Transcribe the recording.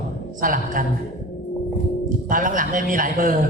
สลับกัน ตอนหลังๆเนี่ยมีหลายเบอร์